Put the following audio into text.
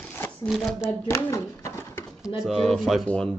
Sleeve up that Germany. That It's a Jersey. 5-1.